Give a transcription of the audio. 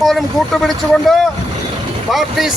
പോലും കൂട്ടുപിടിച്ചുകൊണ്ട് പാർട്ടി.